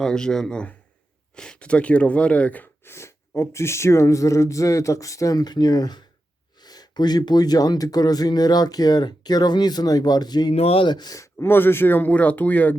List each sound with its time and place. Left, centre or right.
0.0 s speech: centre
2.9 s speech: left
11.2 s speech: left
11.5 s speech: left